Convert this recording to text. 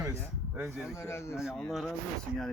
Öncelikle. Yani Allah razı olsun yani.